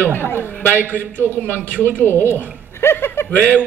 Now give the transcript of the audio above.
마이크 좀 조금만 키워줘. 왜?